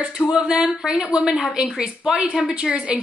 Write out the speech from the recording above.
There's two of them. Pregnant women have increased body temperatures,